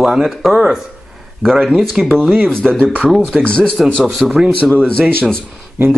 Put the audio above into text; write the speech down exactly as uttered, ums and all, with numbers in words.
Planet Earth. Gorodnitsky believes that the proved existence of supreme civilizations in the